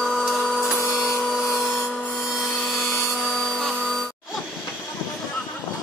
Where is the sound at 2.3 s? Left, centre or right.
Centre.